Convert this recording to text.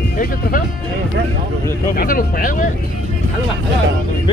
¿Qué dice el trofeo? Ya se los puede, güey.